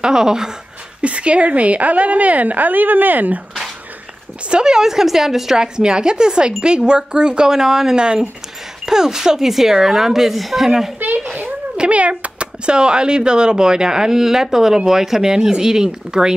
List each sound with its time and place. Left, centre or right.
0.0 s speech: centre
1.0 s a woman's voice: right
4.5 s speech: centre
5.6 s speech: right
8.0 s speech: right; by 10.7 s centre
11.7 s speech: right